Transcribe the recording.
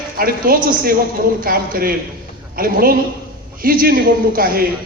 आणि तोच सेवक म्हणून काम करेल. आणि म्हणून ही जी निवडणूक आहे.